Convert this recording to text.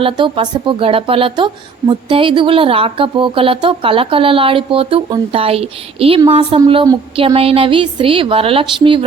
పసుపు గడపలతో, ముత్తైదువుల రాకపోకలతో కలకలలాడిపోతూ ఉంటాయి. ఈ మాసంలో ముఖ్యమైనవి శ్రీ వరలక్ష్మి.